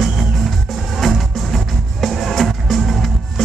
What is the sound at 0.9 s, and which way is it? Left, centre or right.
Music, centre.